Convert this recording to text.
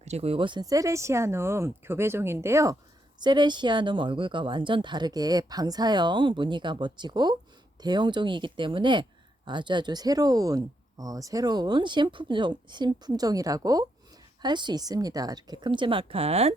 그리고 이것은 세레시아눔 교배종인데요. 세레시아눔 얼굴과 완전 다르게 방사형 무늬가 멋지고 대형종이기 때문에 아주 아주 새로운 신품종이라고 할 수 있습니다. 이렇게 큼지막한.